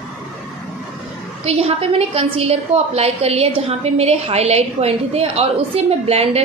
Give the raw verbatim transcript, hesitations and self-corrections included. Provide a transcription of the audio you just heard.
तो यहाँ पे मैंने कंसीलर को अप्लाई कर लिया जहाँ पे मेरे हाईलाइट पॉइंट थे, और उसे मैं ब्लेंडर।